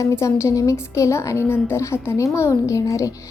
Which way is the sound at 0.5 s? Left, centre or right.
Left.